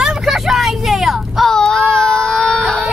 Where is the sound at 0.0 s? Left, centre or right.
Centre.